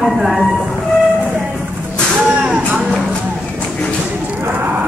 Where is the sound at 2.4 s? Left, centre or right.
Centre.